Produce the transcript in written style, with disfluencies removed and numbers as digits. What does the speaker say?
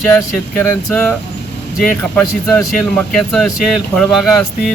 शेतकऱ्यांचं जे कपाशीचं असेल, मक्याचं असेल, फळबागा असतील.